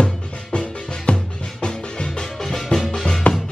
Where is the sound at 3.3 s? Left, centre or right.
Left.